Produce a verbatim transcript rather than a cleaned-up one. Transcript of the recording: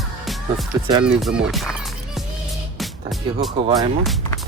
На спеціальний замочок. Так, його ховаємо.